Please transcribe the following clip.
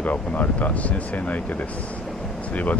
が行われた神聖な池です。水没。